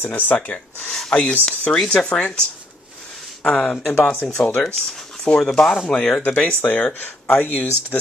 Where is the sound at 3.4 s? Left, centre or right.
Left.